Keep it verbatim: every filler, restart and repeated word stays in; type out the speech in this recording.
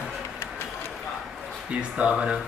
ഈ സ്ഥാപനം.